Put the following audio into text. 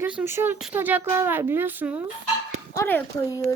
Şöyle tutacaklar var biliyorsunuz. Oraya koyuyorum.